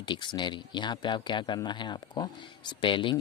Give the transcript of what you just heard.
Dictionary. यहाँ पे आप क्या करना है, आपको स्पेलिंग।